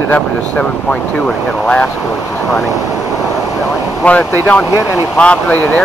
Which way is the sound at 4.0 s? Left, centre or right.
Centre.